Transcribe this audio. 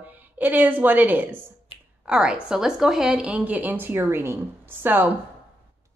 It is what it is. All right, so let's go ahead and get into your reading. So